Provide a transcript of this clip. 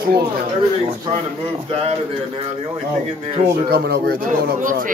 Everything's kind of moved out of there now. The only thing in there is Tools are coming over here. They're going up front.